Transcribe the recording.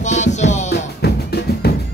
Paso.